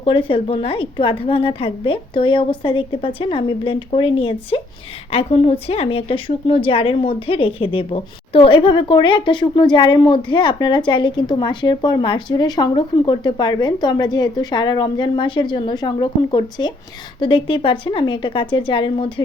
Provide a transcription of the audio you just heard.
করে ফেলবো না, একটু আধা ভাঙা থাকবে। তো এই অবস্থায় দেখতে পাচ্ছেন আমি ব্লেন্ড করে নিয়েছি। এখন হচ্ছে আমি একটা শুকনো জারের মধ্যে রেখে দেব। তো এভাবে করে একটা শুকনো জারের মধ্যে আপনারা চাইলে কিন্তু মাসের পর মাস জুড়ে সংরক্ষণ করতে পারবেন। তো আমরা যেহেতু সারা রমজান মাসের জন্য সংরক্ষণ করছি, তো দেখতেই পাচ্ছেন আমি একটা কাচের জারের মধ্যে।